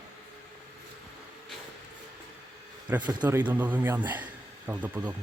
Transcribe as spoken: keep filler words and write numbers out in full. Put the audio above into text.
Reflektory idą do wymiany prawdopodobnie.